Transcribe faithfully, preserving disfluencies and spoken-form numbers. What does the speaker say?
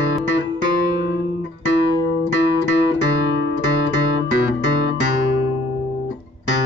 (no speech)